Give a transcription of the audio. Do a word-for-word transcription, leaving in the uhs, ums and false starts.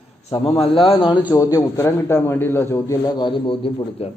സമമല്ല എന്നാണ് ചോദ്യം. ഉത്തരം കിട്ടാൻ വേണ്ടിയുള്ള ചോദ്യമല്ല, കാര്യം ബോധ്യപ്പെടുത്തുക.